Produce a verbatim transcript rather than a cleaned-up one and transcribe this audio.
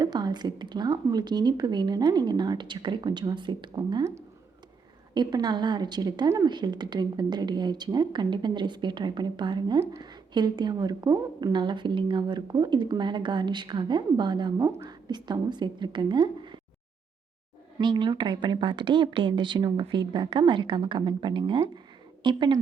பால் சேர்த்துக்கலாம். உங்களுக்கு இனிப்பு வேணும்னா நீங்கள் நாட்டு சர்க்கரை கொஞ்சமாக சேர்த்துக்கோங்க. இப்போ நல்லா அரைச்சி எடுத்தால் நம்ம ஹெல்த் ட்ரிங்க் வந்து ரெடி ஆயிடுச்சுங்க. கண்டிப்பாக இந்த ரெசிபியை ட்ரை பண்ணி பாருங்கள். ஹெல்த்தியாகவும் இருக்கும், நல்லா ஃபில்லிங்காகவும் இருக்கும். இதுக்கு மேலே கார்னிஷ்காக பாதாமும் பிஸ்தாவும் சேர்த்துருக்கேங்க. நீங்களும் ட்ரை பண்ணி பார்த்துட்டு எப்படி இருந்துச்சுன்னு உங்கள் ஃபீட்பேக்கை மறக்காமல் கமெண்ட் பண்ணுங்கள். இப்போ நம்ம.